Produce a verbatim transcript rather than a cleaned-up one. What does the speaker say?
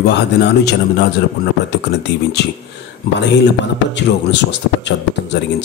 వివాహ దినాలు, జన్మదినాలు జరుపుకున్న ప్రతి ఒక్కరిని దీవించి, బలహీన బలపరిచి, రోగులను స్వస్థపరిచి అద్భుతం జరిగించి.